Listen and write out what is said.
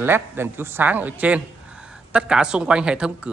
LED, đèn chiếu sáng ở trên. Tất cả xung quanh hệ thống cửa.